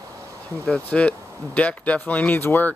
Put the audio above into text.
I think that's it. Deck definitely needs work.